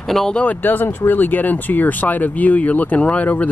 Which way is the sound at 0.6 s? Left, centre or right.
Left.